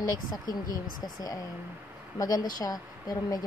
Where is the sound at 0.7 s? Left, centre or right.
Left.